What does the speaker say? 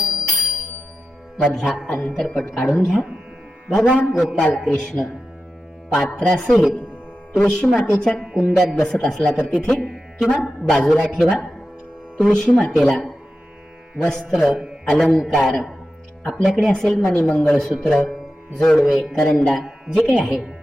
मधला अंतरपट काढून घ्या. भगवान गोपाल कृष्ण पात्रासहित तुळशी मातेच्या कुंड्यात बसत असला तर तिथे किंवा बाजूला ठेवा. तुळशी मातेला वस्त्र, अलंकार आपल्याकडे असेल, मणिमंगळसूत्र, जोडवे, करंडा जे काही आहे.